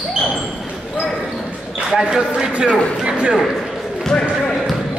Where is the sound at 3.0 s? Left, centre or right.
Right.